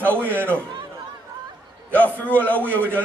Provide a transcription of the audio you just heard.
Away, you know. You have to roll away with your